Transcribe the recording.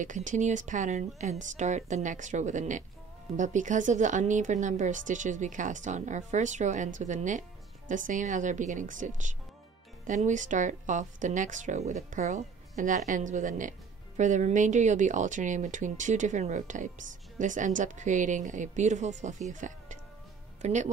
A continuous pattern and start the next row with a knit. But because of the uneven number of stitches we cast on, our first row ends with a knit, the same as our beginning stitch. Then we start off the next row with a purl, and that ends with a knit. For the remainder, you'll be alternating between two different row types. This ends up creating a beautiful fluffy effect. For knit